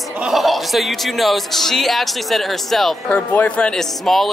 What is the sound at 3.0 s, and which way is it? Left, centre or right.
Speech, centre.